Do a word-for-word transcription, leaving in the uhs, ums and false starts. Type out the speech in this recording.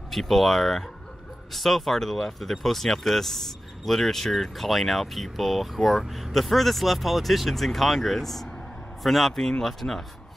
People are so far to the left that they're posting up this literature calling out people who are the furthest left politicians in Congress for not being left enough.